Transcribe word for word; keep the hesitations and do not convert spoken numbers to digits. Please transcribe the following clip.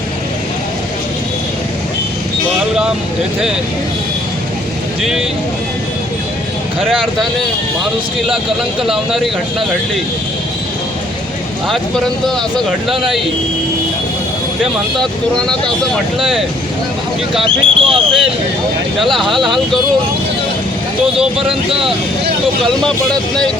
पहलगाम येथे जी खऱ्या अर्थाने माणुसकीला कलंक लावणारी घटना घडली, आजपर्यंत असं घडलं नाही. ते म्हणतात, कुराणात असं म्हटलंय की काफीर जो असेल त्याला हाल हाल करून तो जोपर्यंत तो कलमा पडत नाही.